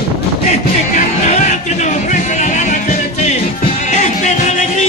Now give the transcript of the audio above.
Este carnaval que nos ofrece la barra CBC. Esta es la alegría.